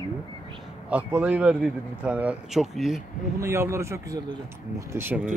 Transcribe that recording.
Akbalayı verdiydim bir tane. Çok iyi. Bunun yavruları çok güzeldi hocam. Muhteşem.